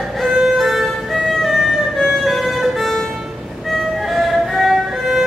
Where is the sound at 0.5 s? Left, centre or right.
Centre.